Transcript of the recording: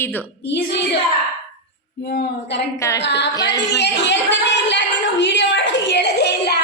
ಇದು. ಈಸಿ ಇದು. ಹ್ಞೂ, ಕರೆಕ್ಟ್. Correct. ಹೇಳ್ತಾನೆ ಇಲ್ಲ ನೀನು, ವಿಡಿಯೋ ಮಾಡಿ ಹೇಳದೇ ಇಲ್ಲ.